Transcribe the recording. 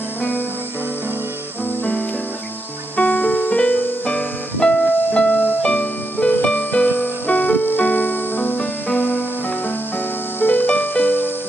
(no speech)